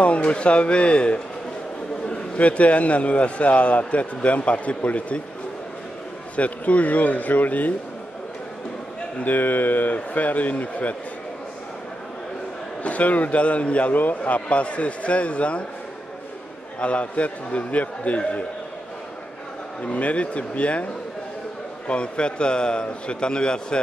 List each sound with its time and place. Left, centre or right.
0.0 s a man's voice: left
6.3 s speech: left
9.2 s a man's voice: left
12.8 s a man's voice: left
16.8 s a man's voice: left
19.8 s a man's voice: left
21.8 s a man's voice: left